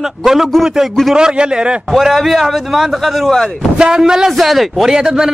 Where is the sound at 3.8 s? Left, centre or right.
Centre.